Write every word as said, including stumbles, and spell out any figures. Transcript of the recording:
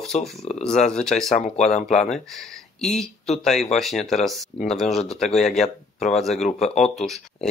Zazwyczaj sam układam plany. I tutaj właśnie teraz nawiążę do tego, jak ja prowadzę grupę. Otóż